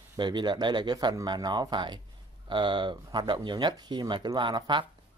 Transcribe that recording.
Bởi vì là đây là cái phần mà nó phải hoạt động nhiều nhất khi mà cái loa nó phát.